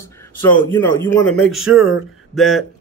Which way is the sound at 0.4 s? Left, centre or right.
Centre.